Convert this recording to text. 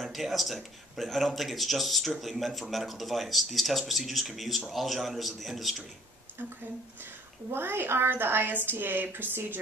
Fantastic, but I don't think it's just strictly meant for medical device. These test procedures can be used for all genres of the industry. Okay. Why are the ISTA procedures